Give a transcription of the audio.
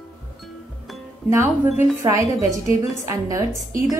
Now we will fry the vegetables and nuts either